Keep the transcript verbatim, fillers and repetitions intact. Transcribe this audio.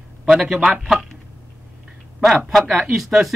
ប៉ុន្តែខ្ញុំបាទផឹក បាទ ផឹកអា Easter។